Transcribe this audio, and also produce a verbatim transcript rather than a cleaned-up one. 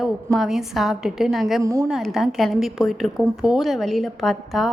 உப்புமாவையும் சாப்பிட்டுட்டு நாங்கள் மூணாறு தான் கிளம்பி போயிட்டுருக்கோம். போகிற வழியில் பார்த்தா.